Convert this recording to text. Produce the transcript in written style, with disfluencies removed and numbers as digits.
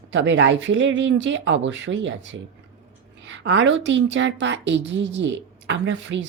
তবে রাইফেলের রেঞ্জে অবশ্যই আছে। আরও 3-4 পা এগিয়ে গিয়ে আমরা ফ্রি।